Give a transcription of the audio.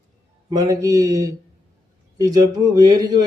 మనకి ఈ జబ్బు వేరుగా.